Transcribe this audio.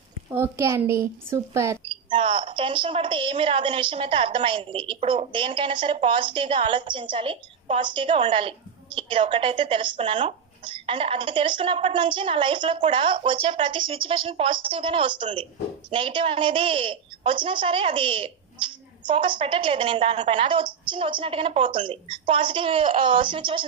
Okay అండి, super. Tension పడితే ఏమీ రాదనే విషయం అయితే అర్థమైంది. ఇప్పుడు దేనికైనా సరే పాజిటివ్ గా ఆలోచించాలి, పాజిటివ్ గా ఉండాలి. ఇది ఒకటైతే తెలుసుకున్నాను. అండ్ అది తెలుసుకున్నప్పటి నుంచి నా లైఫ్ లో కూడా వచ్చే ప్రతి సిచ్యువేషన్ పాజిటివ్ గానే వస్తుంది. నెగిటివ్ అనేది వచ్చినా సరే అది ఫోకస్ పెట్టట్లేదు నేను దానిపైన. అది వచ్చింది వచ్చినట్టుగానే పోతుంది. Positive situation.